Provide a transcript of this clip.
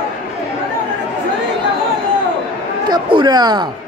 ¡Qué apura!